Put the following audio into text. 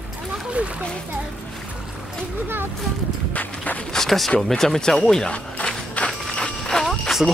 しかし今日めちゃめちゃ多いな。すご。